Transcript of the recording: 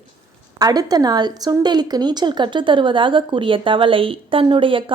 அடுத்த நாள் சுண்டெலிக்கு நீச்சல் கற்றுத்தருவதாக கூறிய தவளை தன்னுடைய